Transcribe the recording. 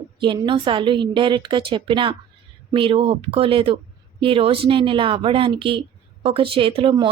ఎన్నోసార్లు ఇండైరెక్ట్గా చెప్పినా మీరు ఒప్పుకోలేదు. ఈరోజు నేను ఇలా అవ్వడానికి ఒకరి చేతిలో.